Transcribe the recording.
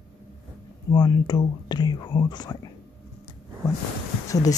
1 2 3 4 5 1. So this